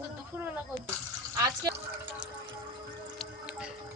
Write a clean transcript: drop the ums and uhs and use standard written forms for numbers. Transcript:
দুপুরবেলা করতে আজকে।